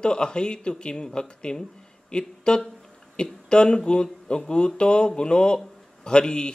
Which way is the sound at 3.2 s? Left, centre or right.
Left.